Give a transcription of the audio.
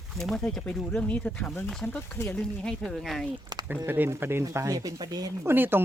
ในเมื่อเธอจะไปดูเรื่องนี้เธอถามเรื่องนี้ฉันก็เคลียร์เรื่องนี้ให้เธอไง เป็นประเด็นประเด็นไป มันเคลียร์เป็นประเด็น โอ้นี่ตรง